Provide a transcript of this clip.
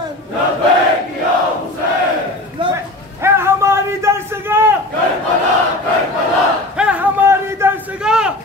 है हमारी दरसगाह Karbala, Karbala है हमारी दरसगाह।